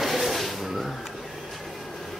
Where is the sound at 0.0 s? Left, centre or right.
Centre.